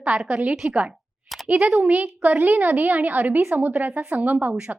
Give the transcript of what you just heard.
तारकर्ली ठिकाण. इथे तुम्ही कर्ली नदी आणि अरबी समुद्राचा संगम पाहू शकता.